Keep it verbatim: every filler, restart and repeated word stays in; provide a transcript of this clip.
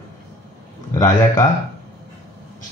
राजा का।